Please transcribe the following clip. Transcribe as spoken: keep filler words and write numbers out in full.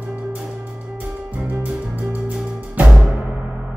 (no speech)